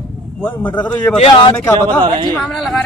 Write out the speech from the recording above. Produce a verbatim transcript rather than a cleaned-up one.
वो मर्डर का तो ये बता रहा हमें क्या पता।